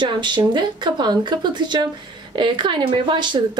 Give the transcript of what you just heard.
Şimdi kapağını kapatacağım. Kaynamaya başladıktan